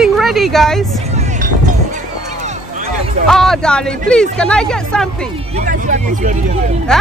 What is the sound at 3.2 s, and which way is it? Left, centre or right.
Speech, centre.